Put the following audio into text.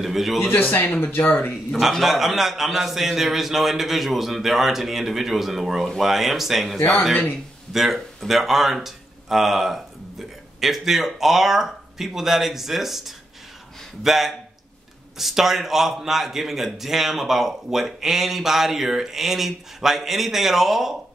Individualism. You're just saying the majority. I'm not saying there is no individuals and there aren't any individuals in the world. What I am saying is that there aren't many. There aren't. If there are people that exist that started off not giving a damn about what anybody or anything at all.